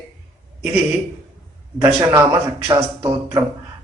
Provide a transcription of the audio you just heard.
ఇది దశనామ రక్షాస్తోత్రం.